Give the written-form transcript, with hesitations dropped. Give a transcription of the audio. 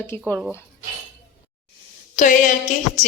কি করব। তো এই আর কি।